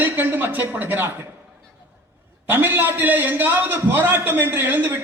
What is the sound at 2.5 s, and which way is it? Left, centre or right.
A man's voice, right.